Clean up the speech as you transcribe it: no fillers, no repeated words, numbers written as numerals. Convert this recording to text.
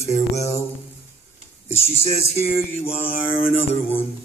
Farewell. And she says, here you are, another one.